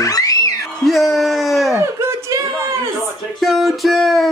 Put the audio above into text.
Yeah! Go Jazz! Go Jazz!